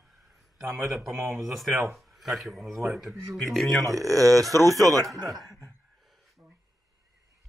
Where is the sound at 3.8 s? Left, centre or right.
Right.